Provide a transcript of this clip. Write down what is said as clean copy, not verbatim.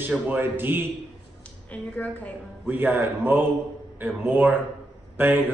It's your boy D. And your girl Caitlin. We got Mo and more bangers.